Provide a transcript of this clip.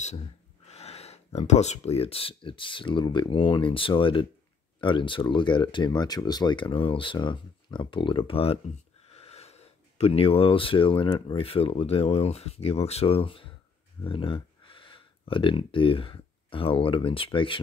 So, and possibly it's a little bit worn inside it. I didn't sort of look at it too much. It was leaking oil, so I pulled it apart and put new oil seal in it, refill it with the oil, gearbox oil. And I didn't do a whole lot of inspection.